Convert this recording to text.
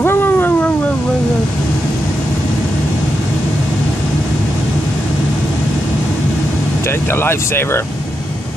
Take the lifesaver.